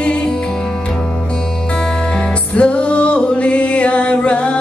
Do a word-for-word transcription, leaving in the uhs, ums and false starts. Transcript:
Slowly I rise.